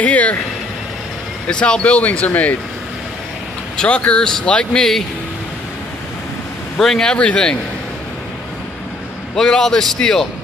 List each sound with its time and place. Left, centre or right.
0.0 s speech: left
1.5 s speech: left
3.7 s speech: left
4.7 s a man's voice: centre
6.8 s a man's voice: centre
7.1 s speech: left
9.3 s a man's voice: centre